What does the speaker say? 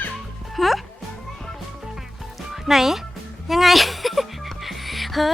ฮะ ไหน ยังไง เฮ้